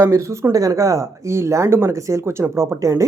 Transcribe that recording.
మీరు చూసుకుంటే కనుక ఈ ల్యాండ్ మనకి సేల్కి వచ్చిన ప్రాపర్టీ అండి.